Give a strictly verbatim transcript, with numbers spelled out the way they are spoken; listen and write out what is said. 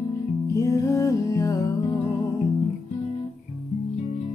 You know.